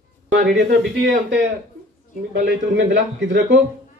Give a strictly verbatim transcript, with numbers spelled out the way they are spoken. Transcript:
ᱨᱮᱰᱤ ᱛᱚ ᱵᱤᱴᱤ ᱚᱱᱛᱮ ᱢᱤᱫ ᱵᱟᱨ ᱞᱟᱹᱭ ᱛᱟᱵᱚᱱ ᱢᱮ ᱫᱮᱞᱟ ᱜᱤᱫᱽᱨᱟᱹ ᱠᱚ।